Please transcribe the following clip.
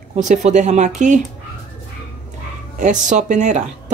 Quando você for derramar aqui, é só peneirar.